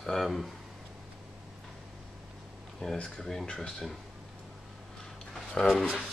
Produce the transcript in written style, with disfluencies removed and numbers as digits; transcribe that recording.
Yeah, this could be interesting.